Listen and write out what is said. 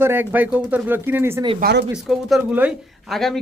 এক ভাই কবুতরগুলো কিনে নিয়েছেন, এই 12 পিস কবুতরগুলোই আগামী।